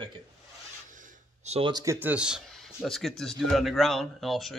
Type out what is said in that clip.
Picket. So let's get this dude on the ground, and I'll show